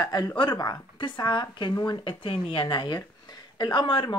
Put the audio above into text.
الأربعاء 9 كانون الثاني يناير القمر.